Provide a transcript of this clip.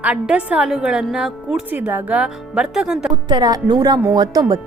ಅಡ್ಡ ಸಾಲುಗಳನ್ನ ಕೂಡಿಸಿದಾಗ ಬರ್ತಕ್ಕಂಥ ಉತ್ತರ 139.